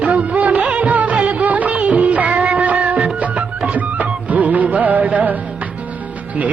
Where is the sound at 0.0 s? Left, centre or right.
Right.